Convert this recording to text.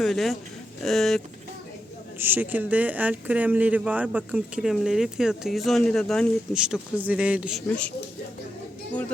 Şöyle şu şekilde el kremleri var. Bakım kremleri fiyatı 110 liradan 79 liraya düşmüş. Burada.